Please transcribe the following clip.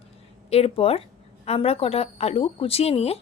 এরপর আমরা কটা আলু কুচিয়ে নিয়ে।